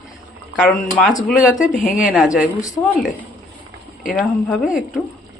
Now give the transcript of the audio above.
কারণ মাছগুলো যাতে ভেঙে না যায়, বুঝতে পারলে? এরকমভাবে একটু।